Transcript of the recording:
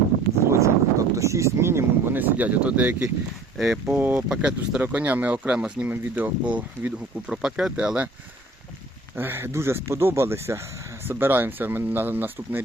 Вулочок. Тобто 6 мінімум вони сидять. Ото деякі по пакету староконя ми окремо знімемо відео по відгуку про пакети, але дуже сподобалися. Собираємося ми на наступний.